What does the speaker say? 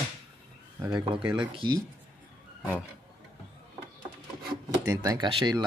Nós vai colocar ele aqui, ó. E tentar encaixar ele lá.